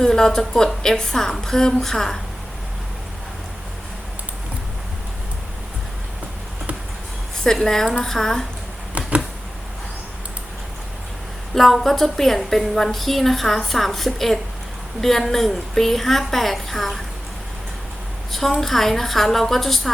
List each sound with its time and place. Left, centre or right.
0.0 s a woman's voice: centre
7.3 s a woman's voice: centre
9.0 s a sound: right
11.5 s a woman's voice: centre
18.3 s a woman's voice: centre